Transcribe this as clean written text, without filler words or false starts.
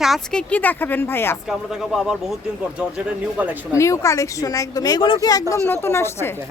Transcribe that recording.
আজকে কি দেখাবেন ভাইয়া? আজকে আমরা দেখাবো আবার বহুত দিন পর জর্জেটের new collection. New collection একদম। এগুলো কি একদম নতুন আসছে?